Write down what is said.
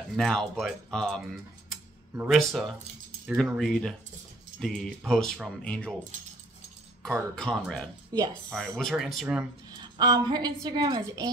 Now, but Marissa, you're going to read the post from Angel Carter Conrad. Yes. All right. What's her Instagram? Her Instagram is